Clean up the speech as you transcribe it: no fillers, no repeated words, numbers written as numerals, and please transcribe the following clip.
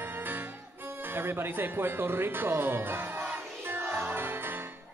Everybody say Puerto Rico.